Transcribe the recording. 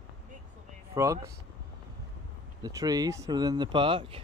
Frogs, the trees within the park.